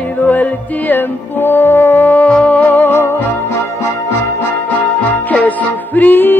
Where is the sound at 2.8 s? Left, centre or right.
Left.